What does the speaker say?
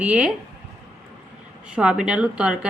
দিয়ে সয়াবিন আলুর তরকারি।